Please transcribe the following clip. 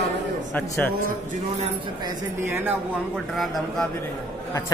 अच्छा। जिन्होंने हमसे पैसे लिए हैं ना, वो हमको डरा धमका भी रहे हैं। अच्छा।